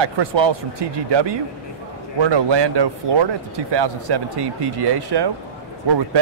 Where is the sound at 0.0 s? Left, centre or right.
Right.